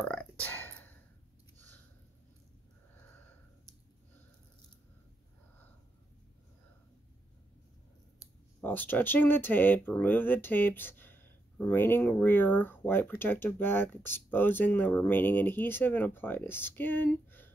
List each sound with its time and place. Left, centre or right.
0.0 s burping: centre
8.2 s speech: centre